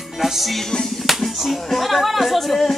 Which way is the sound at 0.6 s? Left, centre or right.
Centre.